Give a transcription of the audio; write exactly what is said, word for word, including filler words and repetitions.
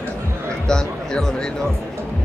Están Gerardo Merelo.